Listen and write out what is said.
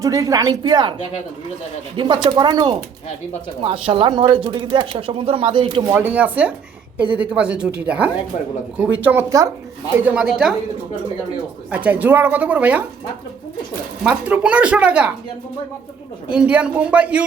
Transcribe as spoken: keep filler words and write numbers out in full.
জুটি running peer. দেখায় দেন, জুড়িটা দেখায় দেন। ডিম বাচ্চা করানো। হ্যাঁ, ডিম বাচ্চা করা। মাশাল্লাহ, নরের জুটি কিন্তু একশো একশো বন্ধুরা, মাদের একটু মল্ডিং আছে। এই যে দেখতে পাচ্ছেন জুটিটা, হ্যাঁ। একবার গোলাপ জুটি। খুবই চমৎকার। এই যে মাদিটা। ঠোকরাঠুকরি কারণে এই অবস্থা হয়েছে। আচ্ছা, জোড়াটা কত পড়বে ভাইয়া? মাত্র পনেরোশো টাকা। মাত্র পনেরোশো টাকা। ইন্ডিয়ান বোম্বাই মাত্র পনেরোশো টাকা। Indian Bombay. You.